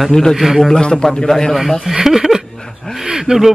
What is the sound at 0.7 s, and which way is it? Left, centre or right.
Speech, centre.